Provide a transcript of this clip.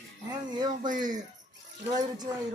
ఏం 25.